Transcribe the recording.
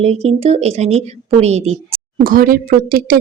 কিন্তু এখানে পরিয়ে দিচ্ছে। ঘরের প্রত্যেকটা।